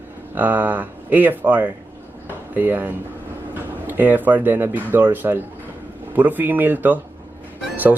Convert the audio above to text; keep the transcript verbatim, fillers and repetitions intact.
Ah, A F R. Ayan. A F R din na big dorsal. Puro female to. So,